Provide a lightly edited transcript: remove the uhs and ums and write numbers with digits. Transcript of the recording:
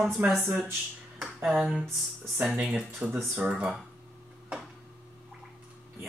Message and sending it to the server.